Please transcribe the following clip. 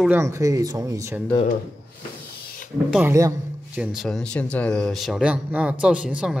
数量可以从以前的大量减成现在的小量。那造型上来。